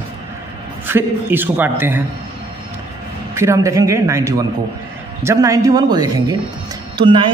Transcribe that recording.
फिर इसको काटते हैं, फिर हम देखेंगे 91 को। जब 91 को देखेंगे तो